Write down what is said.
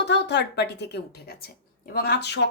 কোথাও third party থেকে উঠে গেছে। এবং আজ।